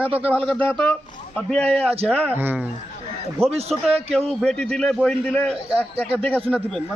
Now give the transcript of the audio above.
তোকে ভালো করে দেখা তো, আর বিয়ে আছে, হ্যাঁ। ভবিষ্যতে কেউ বেটি দিলে, বহিন দিলে একে দেখে শুনে দিবেন।